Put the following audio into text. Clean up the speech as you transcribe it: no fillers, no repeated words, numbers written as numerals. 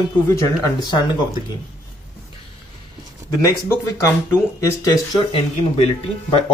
Improve your general understanding of the game. The next book we come to is Test Your Endgame Ability by